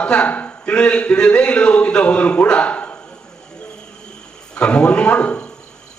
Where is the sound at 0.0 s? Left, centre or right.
Centre.